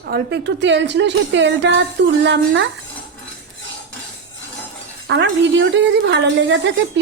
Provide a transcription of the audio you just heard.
অল্প একটু তেল ছিল, সেই তেলটা আর তুললাম না। আমার ভিডিওটি যদি ভালো লেগে থাকে।